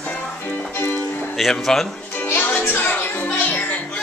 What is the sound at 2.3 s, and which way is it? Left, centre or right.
Music, left.